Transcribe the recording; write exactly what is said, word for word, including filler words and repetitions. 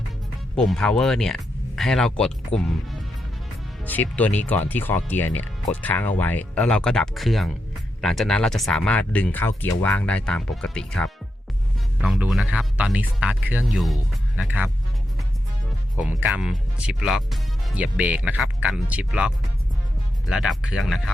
ปุ่ม power เนี่ยให้เรากดปุ่ม shift ตัวนี้ก่อนที่คอเกียร์เนี่ยกดค้างเอาไว้ แล้วเราก็ดับเครื่อง หลังจากนั้นเราจะสามารถดึงเข้าเกียร์ว่างได้ตามปกติครับ ลองดูนะครับ ตอนนี้สตาร์ทเครื่องอยู่นะครับ ผมกำ shift lock เหยียบเบรกนะครับกำ shift lock แล้วดับเครื่องนะครับ